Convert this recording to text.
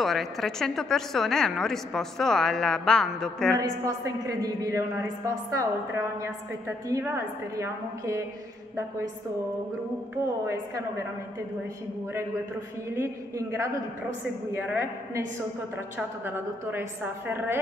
300 persone hanno risposto al bando. Una risposta incredibile, una risposta oltre ogni aspettativa. Speriamo che da questo gruppo escano veramente due figure, due profili in grado di proseguire nel solco tracciato dalla dottoressa Ferré.